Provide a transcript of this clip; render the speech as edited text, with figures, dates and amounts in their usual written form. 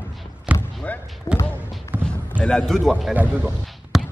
Ouais. Elle a deux doigts, elle a deux doigts.